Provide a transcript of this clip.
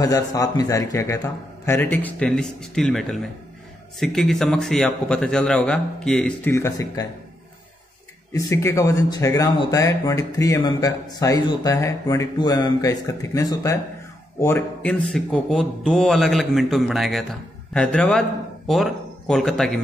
2007 में जारी किया गया था, ferritic stainless steel metal में। सिक्के की चमक से ये आपको पता चल रहा होगा कि ये स्टील का सिक्का है। इस सिक्के का वजन 6 ग्राम होता है, 23 mm का साइज होता है, 22 mm का इसका थिकनेस होता है। और इन सिक्कों को दो अलग अलग मिनटों में बनाया गया था, हैदराबाद और कोलकाता की।